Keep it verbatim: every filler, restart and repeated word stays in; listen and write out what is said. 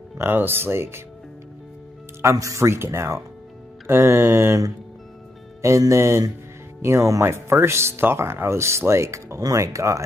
I was like, I'm freaking out. Um, and then, you know, my first thought, I was like, oh my God.